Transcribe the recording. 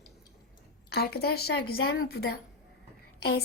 Arkadaşlar, güzel mi bu da? En